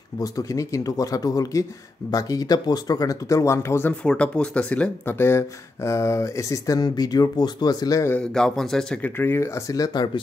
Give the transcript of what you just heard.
বস্তুখিনি। কিন্তু কথাটো হ'ল কি, বাকীকেইটা পষ্টৰ কাৰণে টোটেল 1004টা পষ্ট আছিলে। তাতে এছিষ্টেণ্ট বিডিঅ'ৰ পষ্টো আছিলে, গাঁও পঞ্চায়ত ছেক্ৰেটেৰী আছিলে, তাৰপিছত।